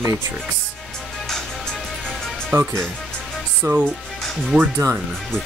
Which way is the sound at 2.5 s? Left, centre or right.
Right.